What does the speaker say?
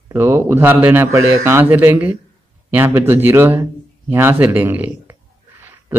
तो उधार लेना पड़ेगा। कहाँ से लेंगे? यहाँ पे तो 0 है, यहाँ से लेंगे 1। तो।